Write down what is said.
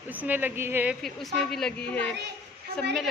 उसमें लगी है, फिर उसमें भी लगी है, सब में।